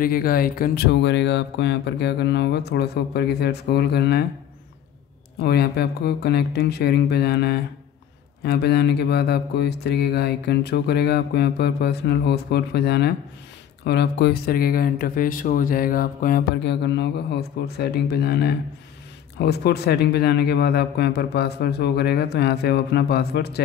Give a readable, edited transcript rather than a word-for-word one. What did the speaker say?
तरीके का icon show करेगा। आपको यहाँ पर क्या करना होगा, थोड़ा सा ऊपर की साइड स्क्रॉल करना है और यहाँ पे आपको कनेक्टिंग शेयरिंग पे जाना है। यहाँ पे जाने के बाद आपको इस तरीके का आइकन शो करेगा। आपको यहाँ पर पर्सनल हॉटस्पॉट पर जाना है और आपको इस तरीके का इंटरफेस शो हो जाएगा। आपको यहाँ पर क्या करना होगा, हॉटस्पॉट सेटिंग पे जाना है। हॉटस्पॉट सेटिंग पे जाने के बाद आपको यहाँ पर पासवर्ड शो करेगा, तो यहाँ से आप अपना पासवर्ड चेक।